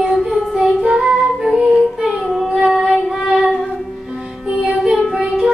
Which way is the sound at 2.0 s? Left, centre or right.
Centre.